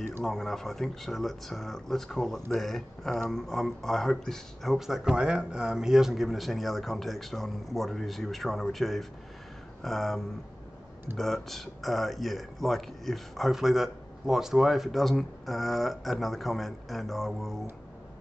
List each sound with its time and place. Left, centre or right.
0.2 s a man's voice: centre